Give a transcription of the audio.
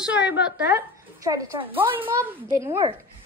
Sorry about that. Tried to turn the volume up, didn't work.